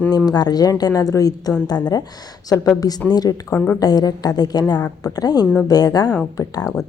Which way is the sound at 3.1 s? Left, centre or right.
Left.